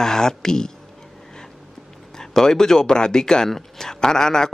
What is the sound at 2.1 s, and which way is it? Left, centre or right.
Speech, centre.